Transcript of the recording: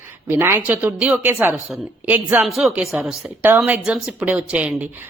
వినాయక చతుర్థి ఒకేసారి వస్తుంది, ఎగ్జామ్స్ ఒకేసారి వస్తాయి. టర్మ్ ఎగ్జామ్స్ ఇప్పుడే వచ్చాయండి.